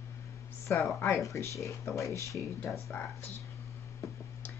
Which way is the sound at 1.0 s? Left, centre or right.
Left.